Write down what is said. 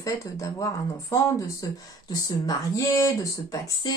Fait d'avoir un enfant, de se marier, de se pacser.